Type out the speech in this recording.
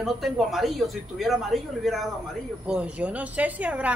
No tengo amarillo, si tuviera amarillo le hubiera dado amarillo. Pues yo no sé si habrá.